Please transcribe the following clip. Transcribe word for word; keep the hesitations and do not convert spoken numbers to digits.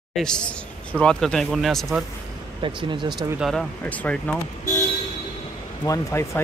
इस शुरुआत करते हैं एक और नया सफ़र। टैक्सी ने जस्ट अभी उतारा। It's right now one five five.